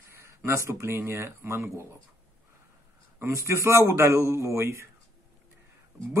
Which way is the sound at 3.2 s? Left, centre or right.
Right.